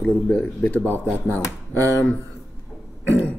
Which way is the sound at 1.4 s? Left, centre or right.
Left.